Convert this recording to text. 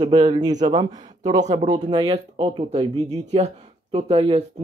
Przybliżę wam. Trochę brudne jest. O, tutaj widzicie. Tutaj jest.